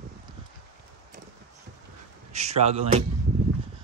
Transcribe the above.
Struggling.